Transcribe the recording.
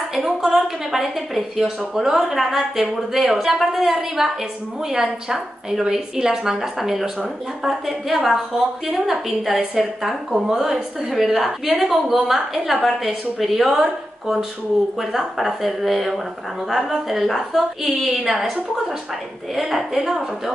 En un color que me parece precioso, color granate, burdeos. La parte de arriba es muy ancha, ahí lo veis, y las mangas también lo son. La parte de abajo tiene una pinta de ser tan cómodo esto, de verdad. Viene con goma en la parte superior, con su cuerda para hacer, bueno, para anudarlo, hacer el lazo. Y nada, es un poco transparente, ¿eh? La tela, os lo tengo